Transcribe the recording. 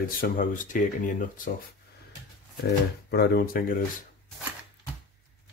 Somehow is taking your nuts off, but I don't think it is.